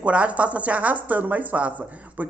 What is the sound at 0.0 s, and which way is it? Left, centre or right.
A man's voice, right.